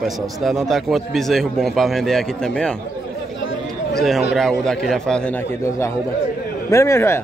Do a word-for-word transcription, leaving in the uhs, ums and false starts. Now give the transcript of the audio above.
Pessoal, o cidadão tá com outro bezerro bom pra vender aqui também, ó. Bezerrão graúdo aqui já fazendo aqui duas arrobas. Primeira, minha joia.